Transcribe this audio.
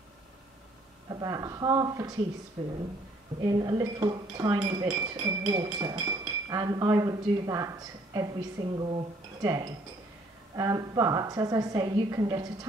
About half a teaspoon in a little tiny bit of water, and I would do that every single day. But as I say, you can get a